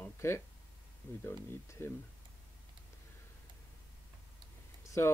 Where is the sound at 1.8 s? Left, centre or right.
Left.